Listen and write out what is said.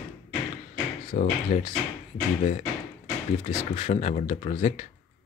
So let's give a brief description about the project.